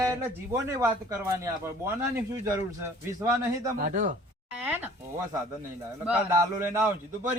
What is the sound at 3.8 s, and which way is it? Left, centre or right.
Speech, right.